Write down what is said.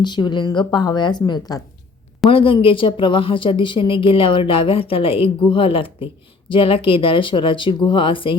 शिवलिंग पाहावयास मिळतात. दमणगंगेच्या प्रवाहाच्या दिशेने गेल्यावर डाव्या हाताला एक गुहा लागते, ज्याला केदारेश्वराची गुहा असेही.